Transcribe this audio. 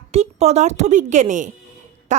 তাত্ত্বিক পদার্থবিজ্ঞানে।